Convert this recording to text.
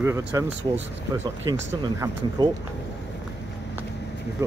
River Thames towards places like Kingston and Hampton Court. You've got